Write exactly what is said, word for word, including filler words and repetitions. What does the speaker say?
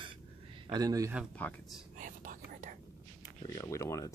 I didn't know you have pockets. I have a pocket right there. Here we go. We don't want to.